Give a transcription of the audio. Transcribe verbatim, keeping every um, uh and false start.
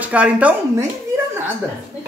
Boticário, então, nem vira nada.